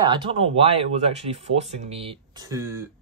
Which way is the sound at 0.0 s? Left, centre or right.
Centre.